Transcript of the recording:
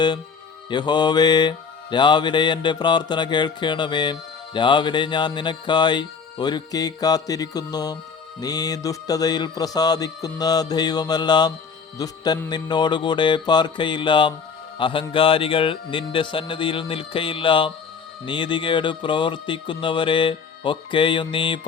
യഹോവേ, രാവിലെ എന്റെ പ്രാർത്ഥന കേൾക്കണമേ. രാവിലെ ഞാൻ നിനക്കായി ഒരുക്കി കാത്തിരിക്കുന്നു. നീ ദുഷ്ടതയിൽ പ്രസാദിക്കുന്ന ദൈവമല്ല. ദുഷ്ടൻ നിന്നോടുകൂടെ പാർക്കയില്ല. അഹങ്കാരികൾ നിന്റെ സന്നിധിയിൽ നിൽക്കയില്ല. നീതികേട് പ്രവർത്തിക്കുന്നവരെ ഒക്കെയും നീ.